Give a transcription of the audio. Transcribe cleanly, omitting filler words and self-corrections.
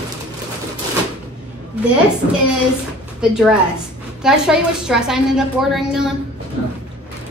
This is the dress. Did I show you which dress I ended up ordering, Dylan? No.